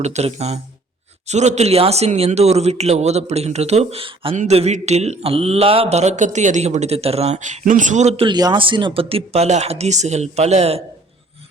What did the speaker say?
கொடுத்துருக்கான். சூரத்துல் யாசின் எந்த ஒரு வீட்டில் ஓதப்படுகின்றதோ அந்த வீட்டில் அல்லாஹ் பரக்கத்தை அதிகப்படுத்தி தர்றான். இன்னும் சூரத்துல் யாசினை பற்றி பல ஹதீஸுகள், பல.